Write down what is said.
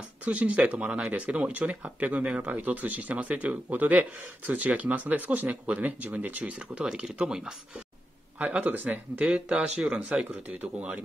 通信自体止まらないですけども、一応ね、800MB 通信してますということで、通知が来ますので、少しね、ここでね、自分で注意することができると思います。はい、あとですね、データ使用量のサイクルというところがあり